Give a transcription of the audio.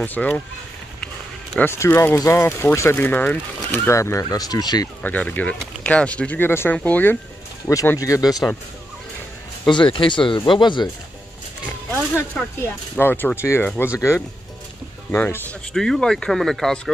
On sale. That's $2 off, $4.79. I'm grabbing that. That's too cheap. I gotta get it. Cash, did you get a sample again? Which one did you get this time? Was it a case of, what was it? It was a tortilla. Oh, a tortilla. Was it good? Nice. Yeah. Do you like coming to Costco?